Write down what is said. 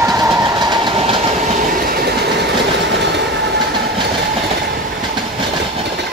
(no speech)